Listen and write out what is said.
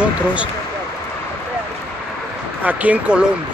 Nosotros aquí en Colombia.